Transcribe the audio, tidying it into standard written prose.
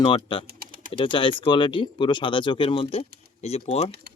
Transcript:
নটটা, এটা হচ্ছে আইস কোয়ালিটি, পুরো সাদা চোখের মধ্যে। এই যে পর।